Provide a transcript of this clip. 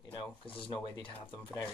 You know, because there's no way they'd have them for